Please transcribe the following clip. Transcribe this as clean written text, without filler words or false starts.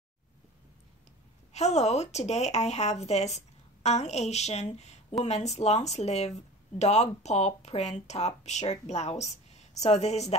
Hello, today I have this AngAsian woman's long sleeve dog paw print top shirt blouse. So this is the